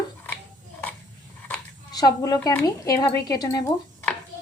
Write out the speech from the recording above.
সবগুলোকে আমি এভাবেই কেটে নেব।